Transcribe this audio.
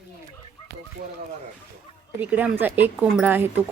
तर इकडे आमचा एक कोंबडा आहे तो.